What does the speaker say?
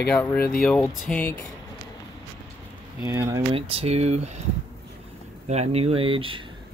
I got rid of the old tank and I went to that NewAge.